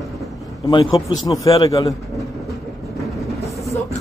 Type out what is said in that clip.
In meinem Kopf ist nur Pferdegalle. Das ist so.